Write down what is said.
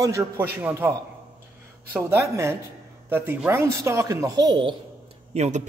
Plunger pushing on top. So that meant that the round stock in the hole, you know, the